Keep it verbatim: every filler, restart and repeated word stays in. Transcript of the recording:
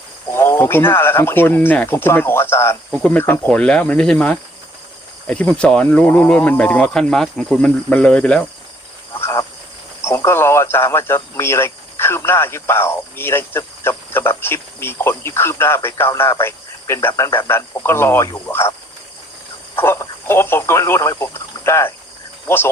โอ้ ของคุณ มีหน้าแล้วครับ ของคุณเนี่ยของคุณมัน ผมฟังของอาจารย์ ของคุณมันเป็นผลแล้วมันไม่ใช่มรรคไอ้ที่ผมสอนรู้รู้รู้มันหมายถึงว่าขั้นมรรคของคุณมันมันเลยไปแล้ว นะครับ ผมก็รออาจารย์ว่าจะมีอะไรคืบหน้าหรือเปล่า มีอะไรจะจะจะแบบคลิปมีคนที่คืบหน้าไปก้าวหน้าไป เป็นแบบนั้นแบบนั้น ผมก็รออยู่อะครับเพราะเพราะผมก็ไม่รู้ทำไมผมทำได้เพราะส